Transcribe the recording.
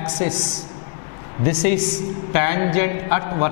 Axis. This is tangent at